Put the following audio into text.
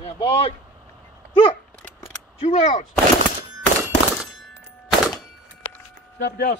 Stand by. 2 rounds. Step down.